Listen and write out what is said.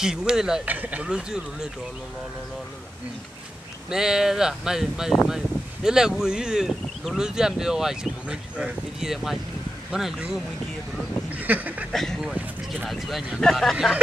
Ki, ũkwĩthĩla ndũlũ isu ĩlũlĩte ololololo. Metha, maye, maye, maye. Ĩla ĩkũĩ yu ndũlũ isu yambĩĩa wasya mũno yu. Ĩthiĩte mwalimũ. Mbona lĩu mwĩkĩe ndũlũ mbingĩ? Kwa kĩlasi wa nyanga.